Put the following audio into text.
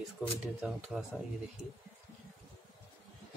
इसको भी देता हूँ थोड़ा सा, ये देखिए।